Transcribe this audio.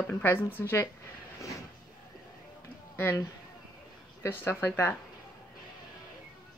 Open presents and shit. And just stuff like that.